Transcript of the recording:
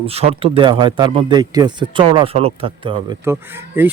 শর্ত দেওয়া হয়, তার মধ্যে একটি হচ্ছে চওড়া সড়ক থাকতে হবে। তো এই